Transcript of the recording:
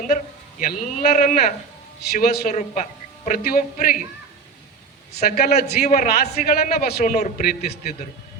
ಅಂದ್ರೆ ಎಲ್ಲರನ್ನ ಶಿವಸ್ವರೂಪ, ಪ್ರತಿಯೊಬ್ಬರಿಗೆ ಸಕಲ ಜೀವರಾಶಿಗಳನ್ನು ಬಸವಣ್ಣವ್ರು ಪ್ರೀತಿಸ್ತಿದ್ದರು.